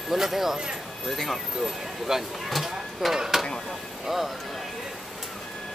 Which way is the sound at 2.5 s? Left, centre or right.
Centre.